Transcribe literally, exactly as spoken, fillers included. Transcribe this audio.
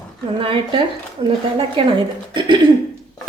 നന്നായിട്ട് ഒന്ന് തിളയ്ക്കണം ഇത്.